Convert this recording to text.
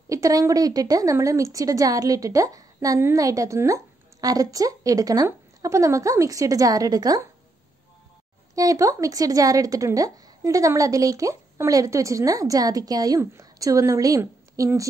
ഇത്രയും കൂടി ഇട്ടിട്ട് നമ്മൾ മിക്സിയുടെ ജാറിലിട്ടിട്ട് നന്നായിട്ട് അതൊന്ന് അരച്ച് എടുക്കണം. അപ്പോൾ നമുക്ക് മിക്സിയുടെ ജാറെടുക്കാം. ഞാനിപ്പോൾ മിക്സിയുടെ ജാർ എടുത്തിട്ടുണ്ട്. എന്നിട്ട് നമ്മൾ അതിലേക്ക് നമ്മൾ എടുത്തു വെച്ചിരുന്ന ജാതിക്കായും ചുവന്നുള്ളിയും ഇഞ്ചി.